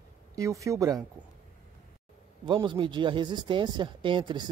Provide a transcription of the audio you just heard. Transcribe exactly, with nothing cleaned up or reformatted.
e o fio branco. Vamos medir a resistência entre esses